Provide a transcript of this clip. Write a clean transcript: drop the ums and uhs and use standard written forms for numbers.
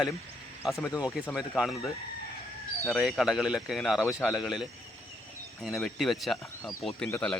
ആ സമയത്ത് നോക്കിയ സമയത്ത് കാണുന്നത് നിറയെ കടകളിലൊക്കെ ഇങ്ങനെ അറവുശാലകളിൽ ഇങ്ങനെ വെട്ടിവെച്ച പോത്തിന്റെ തല.